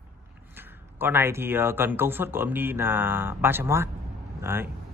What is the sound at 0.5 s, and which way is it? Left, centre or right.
Speech, centre.